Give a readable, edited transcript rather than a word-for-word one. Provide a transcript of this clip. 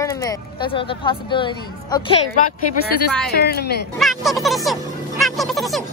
Tournament. Those are the possibilities. Okay, rock, paper, scissors tournament. Rock, paper, scissors, shoot. Rock, paper, scissors, shoot.